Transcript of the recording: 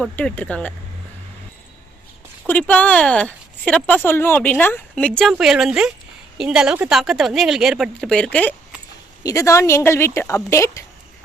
மொட்டு விட்டுருக்காங்க. குறிப்பாக சிறப்பாக சொல்லணும் அப்படின்னா மிக்ஜாம் புயல் வந்து இந்த அளவுக்கு தாக்கத்தை வந்து எங்களுக்கு ஏற்படுத்திட்டு போயிருக்கு. இதுதான் எங்கள் வீட்டு அப்டேட்.